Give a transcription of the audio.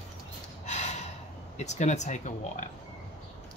It's going to take a while.